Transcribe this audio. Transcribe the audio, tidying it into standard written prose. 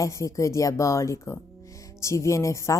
Malefico e diabolico ci viene fatto.